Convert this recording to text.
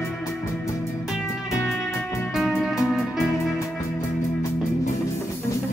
(no speech)